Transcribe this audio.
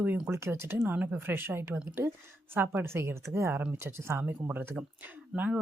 குளிக்க வச்சுட்டு நானும் இப்போ ஃப்ரெஷ் ஆகிட்டு வந்துட்டு சாப்பாடு செய்கிறதுக்கு ஆரம்பிச்சாச்சு. சாமி கும்பிட்றதுக்கு நாங்கள்.